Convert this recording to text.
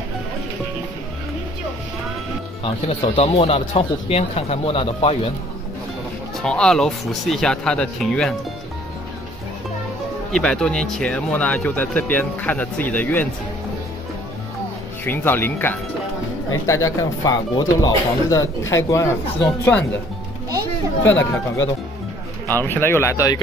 好，现在走到莫那的窗户边，看看莫那的花园。从2楼俯视一下它的庭院。100多年前，莫那就在这边看着自己的院子，寻找灵感。哎，大家看法国这种老房子的开关啊，是这种转的，转的开关，不要动。好，我们现在又来到一个。